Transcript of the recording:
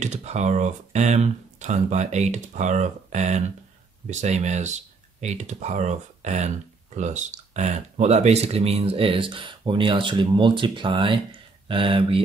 To the power of m times by a to the power of n be same as a to the power of n plus n. What that basically means is when we actually multiply, we